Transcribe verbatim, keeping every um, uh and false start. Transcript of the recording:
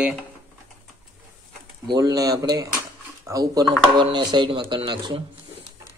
બોલને આપણે આ ઉપરનું કવરને સાઈડમાં કરી નાખશું.